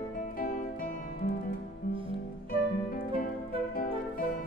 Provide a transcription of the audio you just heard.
(no speech)